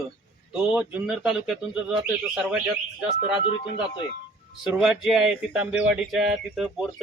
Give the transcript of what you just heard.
तो जुन्नर तालुक्यातून जो जातोय तो सर्वात जास्त जास्त राजुरीतून जातोय. सुरुवात जी आहे ती तांबेवाडीच्या तिथं बोरचं.